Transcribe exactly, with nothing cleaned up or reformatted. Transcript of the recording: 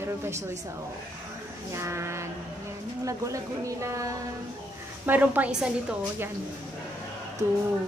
Meron pa siya isa, oh. Yan. Yan. Yung lago-lago nila. Mayroon pang isa dito, oh. Yan. Two.